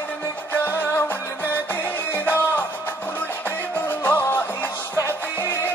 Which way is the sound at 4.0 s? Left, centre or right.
Left.